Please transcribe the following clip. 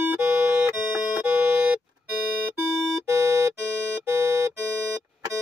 (no speech)